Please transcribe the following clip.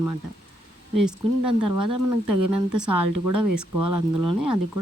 వేసుకుని దాని తర్వాత మనకు తగినంత సాల్ట్ కూడా వేసుకోవాలి అందులోనే. అది కూడా.